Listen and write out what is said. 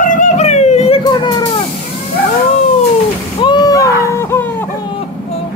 बाप रे, ये कौन आ रहा है?